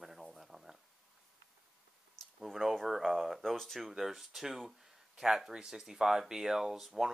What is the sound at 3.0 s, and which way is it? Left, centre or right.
Speech, centre.